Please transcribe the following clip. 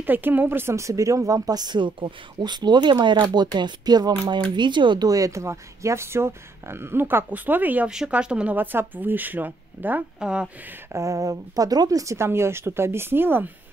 Таким образом соберем вам посылку. Условия моей работы в первом моем видео до этого я все, ну как условия, я вообще каждому на WhatsApp вышлю, да, подробности там я что-то объяснила.